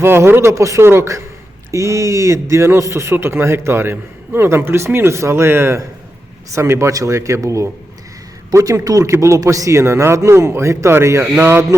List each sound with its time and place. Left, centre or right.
0.0 s speech: right
0.5 s speech: right
0.8 s a man's voice: right
1.7 s a man's voice: right
6.5 s speech: right
8.4 s a man's voice: right
8.8 s a man's voice: right